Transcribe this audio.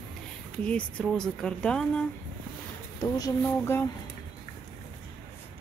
Есть розы Кардана, тоже много.